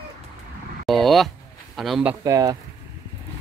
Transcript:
Oh, anam bak be.